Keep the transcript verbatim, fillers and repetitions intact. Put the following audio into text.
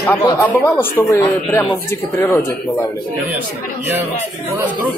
А, а бывало, что вы прямо в дикой природе их вылавливали? Конечно. Я, у нас друг.